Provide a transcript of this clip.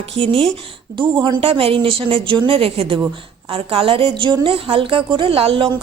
মাখিয়ে নিয়ে 2 ঘন্টা ম্যারিনেশনের জন্য রেখে দেবো। আর কালারের জন্যে হালকা করে লাল লঙ্কা।